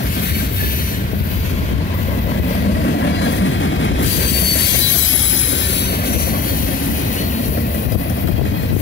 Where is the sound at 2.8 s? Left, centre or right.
Left.